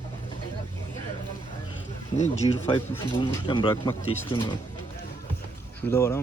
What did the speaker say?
Bir de Gear 5 bulmuşken bırakmak da istemiyorum. Şurada var ama.